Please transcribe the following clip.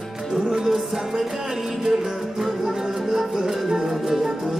Torodo Samangari.